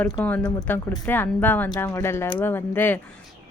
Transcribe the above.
அவருக்கும் வந்து முத்தம் கொடுத்து அன்பாக வந்து அவங்களோட லவ்வை வந்து.